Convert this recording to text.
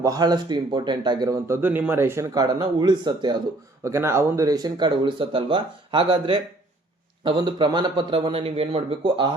ಬಹಳಷ್ಟು ಇಂಪಾರ್ಟೆಂಟ್ ಆಗಿರುವಂಥದ್ದು. ನಿಮ್ಮ ರೇಷನ್ ಕಾರ್ಡನ್ನು ಉಳಿಸತ್ತೆ ಅದು, ಓಕೆನಾ? ಆ ಒಂದು ರೇಷನ್ ಕಾರ್ಡ್ ಉಳಿಸತ್ತಲ್ವಾ? ಹಾಗಾದ್ರೆ ಆ ಒಂದು ಪ್ರಮಾಣ ಪತ್ರವನ್ನ ನೀವು ಏನ್ ಮಾಡಬೇಕು?